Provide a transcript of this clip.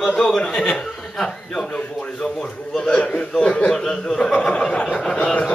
Ma dogën. Jo, nuk boni, zo mosh, ku vëlla e kërë dorë, pasha zotin.